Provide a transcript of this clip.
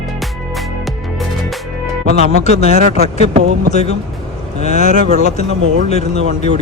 അപ്പം നമുക്ക് നേരെ ട്രക്കിൽ പോകുമ്പോഴത്തേക്കും നേരെ വെള്ളത്തിന്റെ മുകളിലിരുന്ന് വണ്ടി.